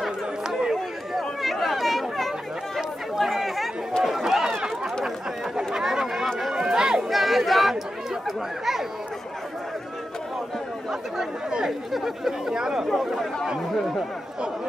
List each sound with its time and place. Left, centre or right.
1.1 s chatter: centre
4.0 s run: centre
5.8 s chatter: centre
6.5 s chatter: centre
7.0 s chatter: centre
11.9 s speech: centre